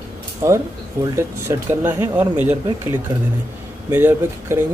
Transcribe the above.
और voltage set करना है और मेजर पे क्लिक कर देना है। मेजर पे क्लिक करेंगे।